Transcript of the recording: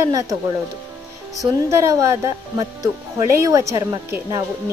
ತಗೊಳ್ಳೋದು. ಸುಂದರವಾದ ಮತ್ತು ಹೊಳೆಯುವ ಚರ್ಮಕ್ಕೆ ನಾವು.